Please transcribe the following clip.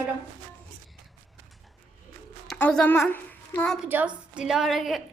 O zaman ne yapacağız? Dilara.